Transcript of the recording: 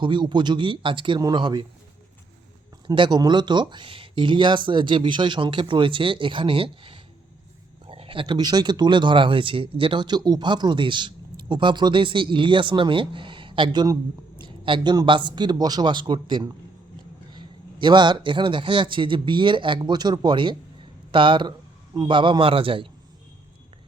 খুবই উপযোগী আজকের মনে হবে। দেখো, মূলত ইলিয়াস যে বিষয় সংক্ষেপ রয়েছে, এখানে একটা বিষয়কে তুলে ধরা হয়েছে, যেটা হচ্ছে উফা প্রদেশ। উফা প্রদেশে ইলিয়াস নামে একজন বাস্কির বসবাস করতেন। এবার এখানে দেখা যাচ্ছে যে বিয়ের এক বছর পরে তার বাবা মারা যায়।